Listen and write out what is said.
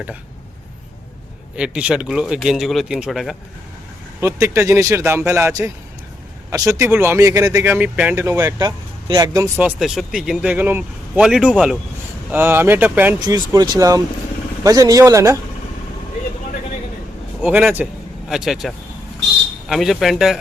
এটা এই টি শার্টগুলো, এই গেঞ্জিগুলো 300 টাকা। প্রত্যেকটা জিনিসের দাম ফেলা আছে। আর সত্যি বলবো, আমি এখানে থেকে আমি প্যান্ট নেবো একটা, তো একদম সস্তায় সত্যি, কিন্তু এখানে কোয়ালিটিও ভালো। আমি একটা প্যান্ট চুজ করেছিলাম। ভাইজান, ইয়ে ওয়ালা না ওখানে আছে? আচ্ছা আচ্ছা, আমি যে প্যান্টটা।